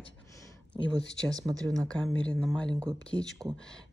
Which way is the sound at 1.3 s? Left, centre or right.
Centre.